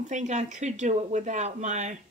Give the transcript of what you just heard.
Think I could do it without my